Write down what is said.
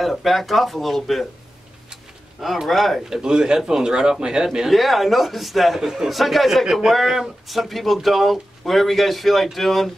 I had to back off a little bit. All right. It blew the headphones right off my head, man. Yeah, I noticed that. Some guys like to wear them, some people don't. Whatever you guys feel like doing.